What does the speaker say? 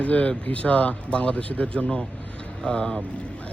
যে ভিসা বাংলাদেশিদের জন্য।